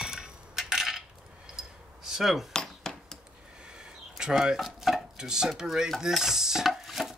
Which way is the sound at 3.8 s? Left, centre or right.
Centre.